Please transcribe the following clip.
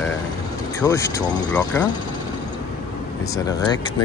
Die Kirchturmglocke ist ja direkt eine